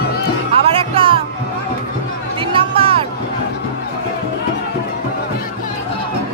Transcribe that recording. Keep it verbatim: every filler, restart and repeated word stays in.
আবার একটা তিন নাম্বার।